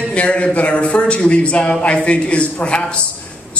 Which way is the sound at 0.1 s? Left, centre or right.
Left.